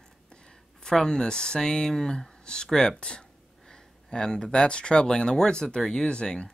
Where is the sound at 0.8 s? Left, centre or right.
Centre.